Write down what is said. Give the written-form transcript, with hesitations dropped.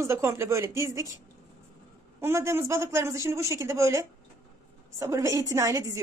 Da komple böyle dizdik. Unladığımız balıklarımızı şimdi bu şekilde böyle sabır ve itinayla diziyoruz.